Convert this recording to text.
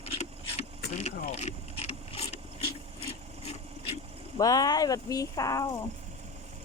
Simkhao. บาย บัดวีข้าว.